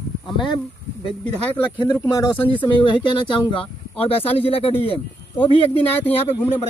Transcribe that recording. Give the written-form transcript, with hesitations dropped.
और मैं विधायक लखेंद्र कुमार रोशन जी से मैं यही कहना चाहूँगा, और वैशाली जिला का डीएम वो भी एक दिन आए थे यहाँ पे घूमने।